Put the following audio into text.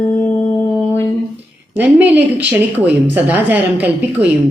നന്മയിലേക്ക് ക്ഷണിക്കുകയും സദാചാരം കൽപ്പിക്കുകയും.